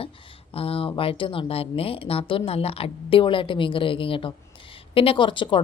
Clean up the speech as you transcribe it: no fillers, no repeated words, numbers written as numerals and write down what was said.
വഴറ്റുന്നുണ്ടായിരുന്നേ. നാത്തൂൻ നല്ല അടിപൊളിയായിട്ട് മീൻകറി വയ്ക്കും കേട്ടോ. പിന്നെ കുറച്ച്.